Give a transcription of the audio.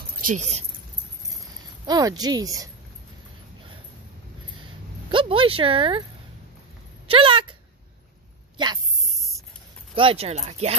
Jeez. Oh, jeez. Good boy, Sher. Sherlock! Yes! Good, Sherlock. Yeah.